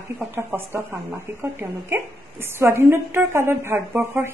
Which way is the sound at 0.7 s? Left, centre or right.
Right.